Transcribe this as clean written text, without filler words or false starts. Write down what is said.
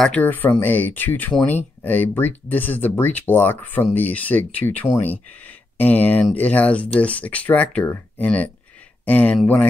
From a 220, this is the breechblock from the SIG 220, and it has this extractor in it. And when I